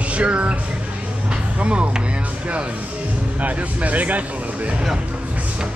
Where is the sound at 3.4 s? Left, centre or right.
Right.